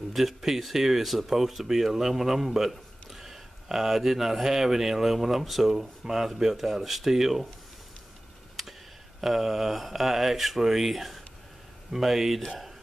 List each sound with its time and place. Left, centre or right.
0.1 s speech: centre
9.2 s speech: centre